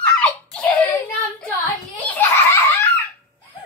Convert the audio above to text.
And I'm dying.